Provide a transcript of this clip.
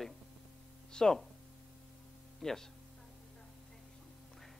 So, yes.